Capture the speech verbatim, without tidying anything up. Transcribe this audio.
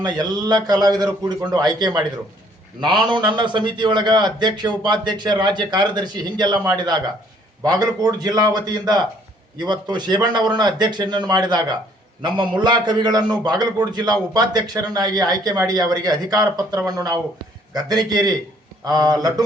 ಎಲ್ಲ ಕಲಾವಿದರು ಕೂಡಿಕೊಂಡು ಆಯ್ಕೆ ಮಾಡಿದರು. ನಾನು ನನ್ನ ಸಮಿತಿಯೊಳಗ ಅಧ್ಯಕ್ಷ, ಉಪಾಧ್ಯಕ್ಷ, ರಾಜ್ಯ ಕಾರ್ಯದರ್ಶಿ ಹೀಗೆಲ್ಲ ಮಾಡಿದಾಗ, ಬಾಗಲಕೋಟೆ ಜಿಲ್ಲಾ ವತಿಯಿಂದ ಇವತ್ತು ಶೇಬಣ್ಣವರನ್ನು ಅಧ್ಯಕ್ಷರನ್ನು ಮಾಡಿದಾಗ, ನಮ್ಮ ಮುಲ್ಲಾ ಕವಿಗಳನ್ನು ಬಾಗಲಕೋಟೆ ಜಿಲ್ಲಾ ಉಪಾಧ್ಯಕ್ಷರನ್ನಾಗಿ ಆಯ್ಕೆ ಮಾಡಿ ಅವರಿಗೆ ಅಧಿಕಾರ ಪತ್ರವನ್ನು ನಾವು ಗದ್ದನಕೇರಿ ಆ, ಲಡ್ಡು.